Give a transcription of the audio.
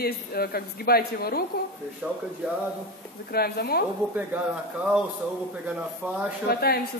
Здесь как сгибаете его руку. Fechar o cadeado. Закрываем замок. Ou vou pegar na calça, ou vou pegar na faixa. Хватаемся.